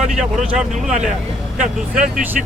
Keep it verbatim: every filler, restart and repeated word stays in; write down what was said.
राष्ट्रवादीच्या भरोशावर निवडून आल्या, त्या दुसऱ्याच दिवशी.